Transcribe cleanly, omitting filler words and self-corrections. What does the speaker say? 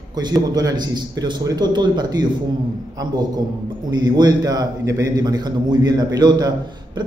Coincido con tu análisis, pero sobre todo todo el partido fue ambos con un ida y vuelta, Independiente manejando muy bien la pelota.